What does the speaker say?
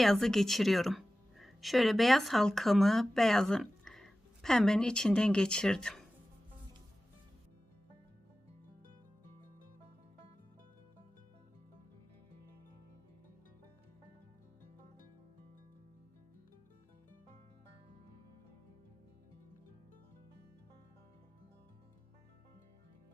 Beyazı geçiriyorum. Şöyle beyaz halkamı beyazın pembenin içinden geçirdim.